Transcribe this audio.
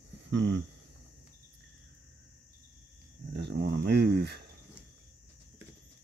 It doesn't want to move.